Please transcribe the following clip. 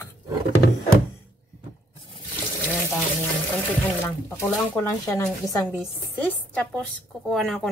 Ayan, tama yan. Kuntian lang. Pakuluan ko lang siya ng isang beses. Tapos, kukuha na ako.